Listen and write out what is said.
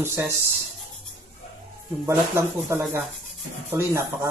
Juices. Yung balat lang po talaga. Actually, napaka